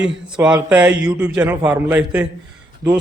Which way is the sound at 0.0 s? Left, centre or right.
Centre.